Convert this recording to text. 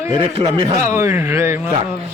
Reklamy handlu. Brawo, Jędrzej, no. Tak.